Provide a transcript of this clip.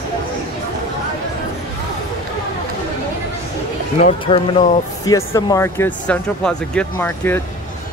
North Terminal, Fiesta Market, Central Plaza Gift Market.